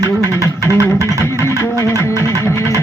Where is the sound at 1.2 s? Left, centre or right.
Left.